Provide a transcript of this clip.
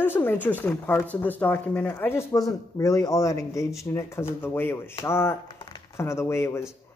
There's some interesting parts of this documentary. I just wasn't really all that engaged in it because of the way it was shot, kind of the way it was.